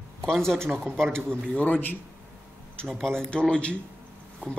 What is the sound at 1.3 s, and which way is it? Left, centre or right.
Speech, centre.